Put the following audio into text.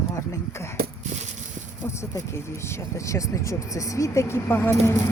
Гарненька. Оце таке, дівчата. Чесничок це свій такий поганенький.